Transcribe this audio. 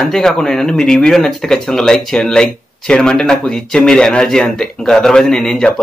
అంతేకాకుండా ఏంటంటే మీరు ఈ వీడియో నచ్చితే ఖచ్చితంగా లైక్ చేయండి. లైక్ చేయడం అంటే నాకు ఇచ్చే మీరు ఎనర్జీ అంతే, ఇంకా అదర్వైజ్ నేనేం చెప్పను.